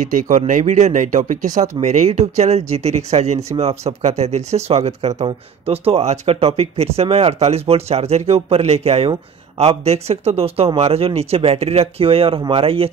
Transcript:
एक और नई वीडियो नई टॉपिक के साथ मेरे YouTube channel Jeeti rickshaw agency में आप सबका तहे दिल से स्वागत करता हूं। दोस्तों आज का टॉपिक फिर से मैं 48 वोल्ट चार्जर के ऊपर लेके आया हूं। आप देख सकते हो दोस्तों हमारा जो नीचे बैटरी रखी हुई है और हमारा ये।